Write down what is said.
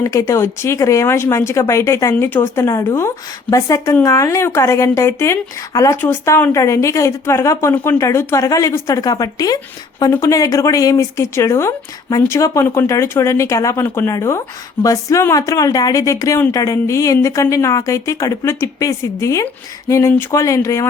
అయితే వచ్చి ఇక రేవాంశ్ మంచిగా బయట అయితే అన్నీ చూస్తున్నాడు. బస్ ఎక్కంగానే ఒక అరగంట అయితే అలా చూస్తూ ఉంటాడండి. ఇక అయితే త్వరగా పనుకుంటాడు, త్వరగా లెగుస్తాడు కాబట్టి పనుకునే దగ్గర కూడా ఏం ఇసుకిచ్చాడు, మంచిగా పనుకుంటాడు. చూడండి ఇక ఎలా పనుకున్నాడు. బస్సులో మాత్రం వాళ్ళ డాడీ దగ్గరే ఉంటాడండి, ఎందుకంటే నాకైతే కడుపులో తిప్పేసిద్ది, నేను ఉంచుకోలేను.